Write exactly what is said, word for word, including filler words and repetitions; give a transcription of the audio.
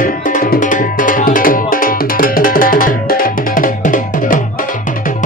(no speech)